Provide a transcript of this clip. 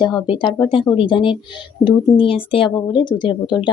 হবে। তারপর দেখো রিদানের দুধ নিয়ে আসতে যাবো বলে দুধের বোতলটা।